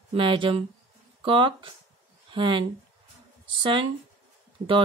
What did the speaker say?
Madam, cock, hen, son, daughter.